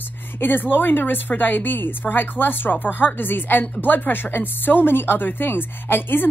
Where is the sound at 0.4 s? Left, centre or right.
Left.